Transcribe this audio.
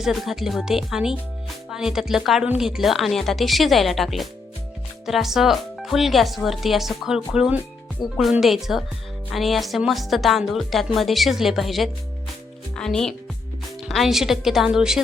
शिजत घातले होते आणि पाणी त्यातलं काढून घेतलं आणि आता ते शिजायला टाकले. तर असं फुल गॅसवरती असं खळखळून उकळून द्यायचं आणि असे मस्त तांदूळ त्यातमध्ये शिजले पाहिजेत आणि 80% तांदूळ.